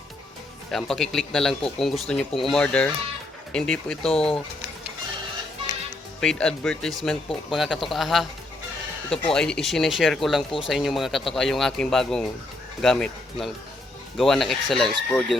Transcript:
Yan, pakiclick na lang po kung gusto nyo pong umorder. Hindi po ito paid advertisement po, mga katuka ha. Ito po ay isinishare ko lang po sa inyo, mga katuka, yung aking bagong gamit ng gawa ng Excellence Progen.